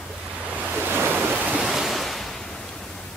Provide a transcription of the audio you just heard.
(no speech)